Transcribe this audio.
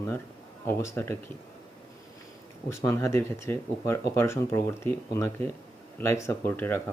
ওনার অবস্থাটা কী। উসমান হাদির ক্ষেত্রে অপারেশন পরবর্তী ওনাকে লাইফ সাপোর্টে রাখা।